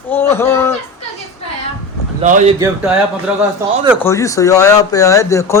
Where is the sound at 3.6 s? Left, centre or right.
Centre.